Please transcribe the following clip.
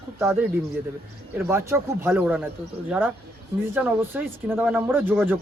খুব তাড়াতাড়ি ডিম দিয়ে দেবে। এর বাচ্চাও খুব ভালো ওড়ান। তো যারা নিতে চান অবশ্যই স্ক্রিনে দেওয়া নম্বরে যোগাযোগ।